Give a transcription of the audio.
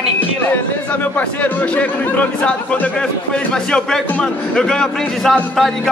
Beleza, meu parceiro, eu chego no improvisado. Quando eu ganho eu fico feliz, mas se eu perco, mano, eu ganho aprendizado, tá ligado?